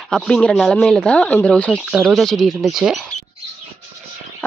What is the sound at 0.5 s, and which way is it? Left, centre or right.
Speech, centre.